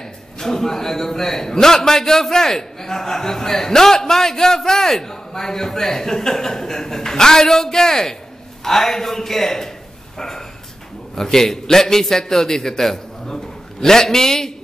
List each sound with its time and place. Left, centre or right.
0.0 s a man's voice: centre